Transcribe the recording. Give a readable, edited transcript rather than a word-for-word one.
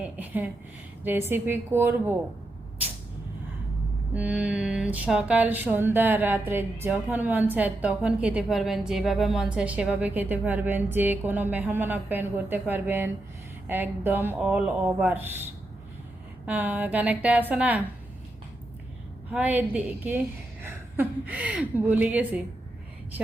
Recipe করব। সকাল সন্ধ্যা রাত্রে যখন মন চায় তখন খেতে পারবেন, যেভাবে মন চায় সেভাবে খেতে পারবেন, যে কোনো মেহমান আপ্যায়ন করতে পারবেন, একদম অল ওভার। গান একটা আছে না, হয় কি ভুলে গেছি।